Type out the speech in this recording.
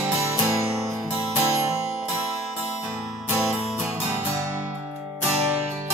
(no speech)